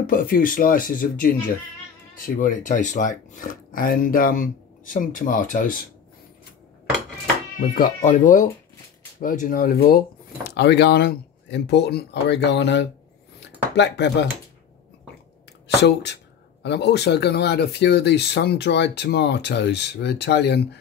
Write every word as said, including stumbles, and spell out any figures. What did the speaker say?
I put a few slices of ginger, see what it tastes like, and um, some tomatoes. We've got olive oil, virgin olive oil, oregano, important oregano, black pepper, salt, and I'm also going to add a few of these sun-dried tomatoes, Italian.